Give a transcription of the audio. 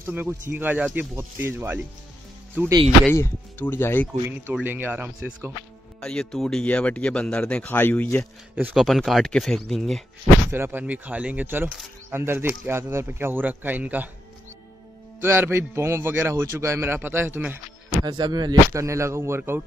तो मेरे को छींक आ जाती है बहुत तेज़ वाली। टूटेगी क्या ये? टूट जाएगी, कोई नहीं, तोड़ लेंगे आराम से इसको। यार ये टूट गया, बट ये बंदर ने खाई हुई है, इसको अपन काट के फेंक देंगे, फिर अपन भी खा लेंगे। चलो अंदर देख के आते थे क्या हो रखा है इनका। तो यार भाई वार्म वगैरह हो चुका है मेरा, पता है तुम्हें। ऐसे अभी मैं लेट करने लगा हूँ वर्कआउट।